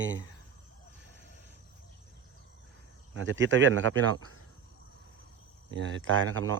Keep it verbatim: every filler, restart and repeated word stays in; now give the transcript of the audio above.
น่าจะติดตะเวียนนะครับพี่น้อง นี่น่าจะตายนะครับเนาะ